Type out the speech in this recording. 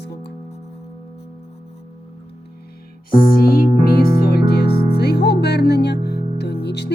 Звук. Сі, мі, соль, дієз. Це його обернення. Тонічний.